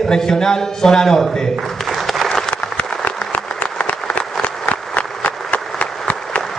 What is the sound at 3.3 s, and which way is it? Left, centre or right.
Applause, left.